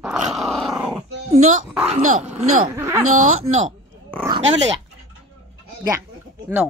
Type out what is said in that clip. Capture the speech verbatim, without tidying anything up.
No, no, no, no, no. Dámelo ya. Ya. No.